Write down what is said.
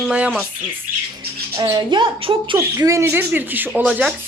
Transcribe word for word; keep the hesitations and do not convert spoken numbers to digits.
Anlayamazsınız. Ee, ya çok çok güvenilir bir kişi olacak.